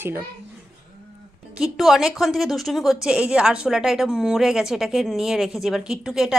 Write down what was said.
ছিল। কিট্টু অনেকক্ষণ থেকে দুষ্টুমি করছে। এই যে আরশোলাটা, এটা মরে গেছে, এটাকে নিয়ে রেখেছি। এবার কিট্টুকে এটা